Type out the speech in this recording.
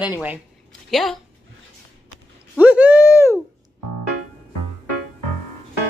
Anyway, yeah. Woohoo!